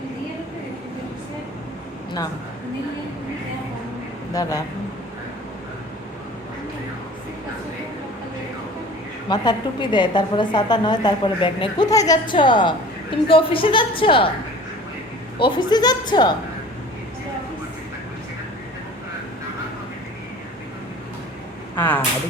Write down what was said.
না, দাঁড়া। মাথার টুপি দেয়, তারপরে ছাতা নয়, তারপরে ব্যাগ নেয়। কোথায় যাচ্ছ তুমি? কি অফিসে যাচ্ছ? অফিসে যাচ্ছ? আর।